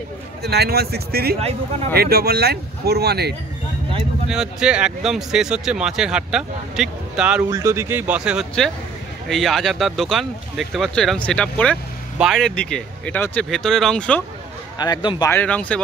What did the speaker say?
9163899418। এখানে হচ্ছে একদম শেষ হচ্ছে মাছের হাটটা, ঠিক তার উল্টো দিকেই বসে হচ্ছে এই আজাদদার দোকান। দেখতে পাচ্ছ এরকম সেট আপ করে বাইরের দিকে, এটা হচ্ছে ভেতরের অংশ, আর একদম বাইরের অংশে।